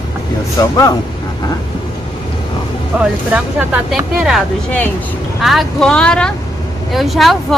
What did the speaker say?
Eu sou bom. Uhum. Olha, o frango já tá temperado, gente. Agora eu já vou.